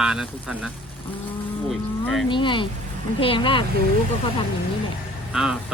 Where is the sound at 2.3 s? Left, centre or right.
Centre.